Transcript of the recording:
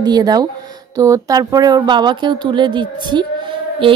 দিয়ে দাও। তো তারপরে ওর বাবাকেও তুলে দিচ্ছি। এই।